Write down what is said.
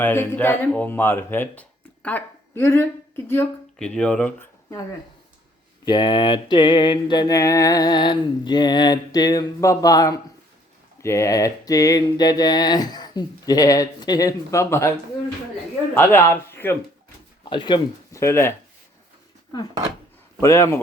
Gidelim. Elinde o marifet. Yürü gidiyor. Gidiyoruz. Evet. Cettin deden, cettin babam. Cettin deden, cettin babam. Yürü şöyle yürü. Hadi aşkım. Aşkım söyle. Buraya mı?